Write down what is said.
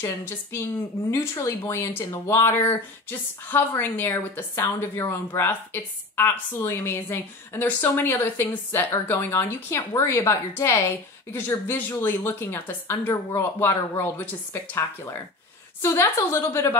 Just being neutrally buoyant in the water, just hovering there with the sound of your own breath. It's absolutely amazing. And there's so many other things that are going on. You can't worry about your day because you're visually looking at this underwater world, which is spectacular. So that's a little bit about